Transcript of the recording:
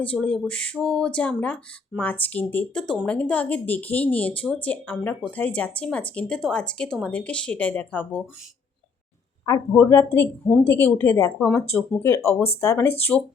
চলে যাবো সোজা আমরা মাছ কিনতে। তো তোমরা কিন্তু আগে দেখেই নিয়েছো যে আমরা কোথায় যাচ্ছি মাছ কিনতে, তো আজকে তোমাদেরকে সেটাই দেখাবো। আর ভোর রাত্রে ঘুম থেকে উঠে দেখো আমার চোখ মুখের অবস্থা, মানে চোখ।